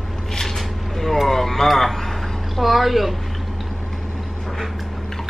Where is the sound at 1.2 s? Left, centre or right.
Centre.